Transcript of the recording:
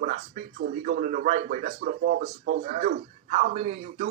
When I speak to him, he going in the right way. That's what a father's supposed to do. How many of you do?